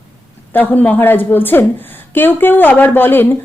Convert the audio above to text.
তখন মহারাজ বলছেন, কেউ কেউ আবার বলেন।